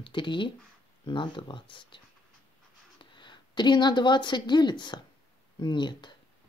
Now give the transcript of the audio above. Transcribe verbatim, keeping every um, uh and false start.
три на двадцать. три на двадцать делится? Нет.